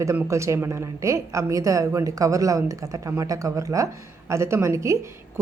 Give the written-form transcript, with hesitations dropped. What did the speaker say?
పెద్ద ముక్కలు చేయమన్నానంటే ఆ మీద ఇదిగోండి కవర్లా ఉంది కదా, టమాటా కవర్లా, అదైతే మనకి.